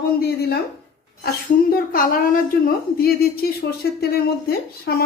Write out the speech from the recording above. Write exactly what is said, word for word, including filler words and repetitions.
লবণ দিয়ে দিলাম। আর সুন্দর কালার আনার জন্য দিয়ে দিচ্ছি সর্ষের তেলের মধ্যে সামান্য।